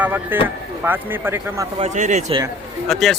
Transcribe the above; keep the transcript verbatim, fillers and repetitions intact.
આ વખતે પાંચમી પરિક્રમા થવા જઈ રહી છે. અત્યાર.